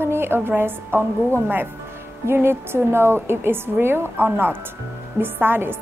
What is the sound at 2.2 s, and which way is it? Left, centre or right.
A woman's voice, right.